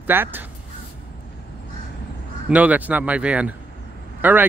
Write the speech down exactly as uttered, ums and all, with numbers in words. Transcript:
That? No, that's not my van. All right.